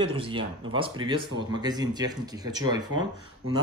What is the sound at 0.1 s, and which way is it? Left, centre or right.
Speech, centre.